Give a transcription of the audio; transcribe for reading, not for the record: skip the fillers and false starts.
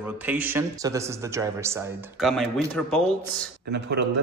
Rotation. So this is the driver's side. Got my winter bolts. Gonna put a little